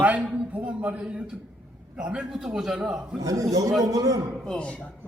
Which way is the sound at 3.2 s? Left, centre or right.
Right.